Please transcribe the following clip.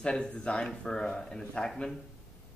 Head is designed for an attackman.